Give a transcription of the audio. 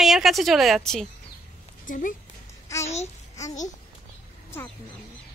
মাইয়ার কাছে চলে যাচ্ছি। যাবে? আমি।